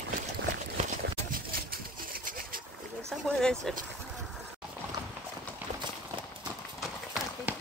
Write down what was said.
Esa puede ser.